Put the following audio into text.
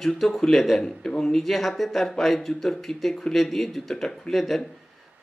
জুতো খুলে দেন এবং নিজে হাতে তার পায়ের জুতোর ফিতে খুলে দিয়ে জুতোটা খুলে দেন।